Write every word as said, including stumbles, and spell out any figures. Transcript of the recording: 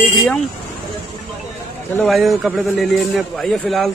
देख लिया हूँ। चलो भाई कपड़े तो ले लिए इनने। भाई फिलहाल।